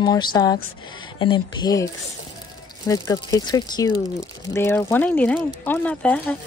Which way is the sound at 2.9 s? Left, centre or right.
Centre.